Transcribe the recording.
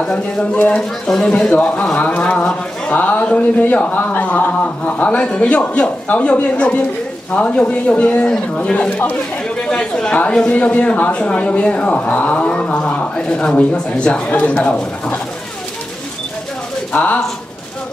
中间中间中间偏左，啊好好好，好中间偏右，好好好好好好，来整个右右，好右边右边，好右边右边，好右边，好右边右边，好正好右边，哦好好好，哎哎，我应该闪一下，右边拍到我了哈，好。